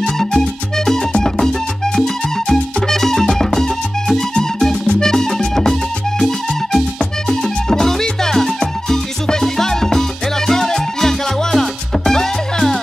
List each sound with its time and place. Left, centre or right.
0.0 s music: centre